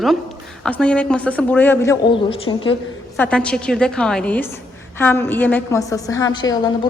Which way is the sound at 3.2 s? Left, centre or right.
Centre.